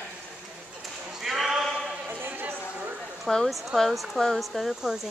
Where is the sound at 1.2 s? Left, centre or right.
Centre.